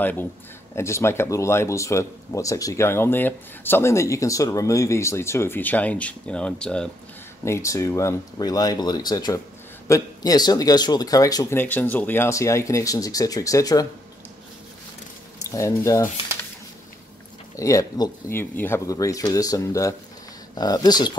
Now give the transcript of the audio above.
Label and just make up little labels for what's actually going on there. Something that you can sort of remove easily too if you change, you know, and need to relabel it, etc. But yeah, it certainly goes through all the coaxial connections, all the RCA connections, etc., etc. And yeah, look, you have a good read through this, and this is